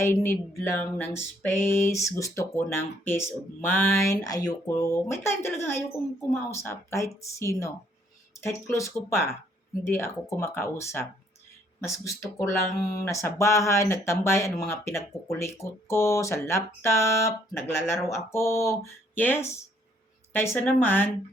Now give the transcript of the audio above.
I need lang ng space, gusto ko ng peace of mind, ayoko, may time talaga ayokong kumausap kahit sino. Kahit close ko pa, hindi ako kumakausap. Mas gusto ko lang nasa bahay, nagtambay, anong mga pinagkukulikot ko sa laptop, naglalaro ako. Yes. Kaysa naman,